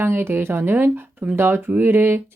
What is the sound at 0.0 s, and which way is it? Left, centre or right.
Speech, right.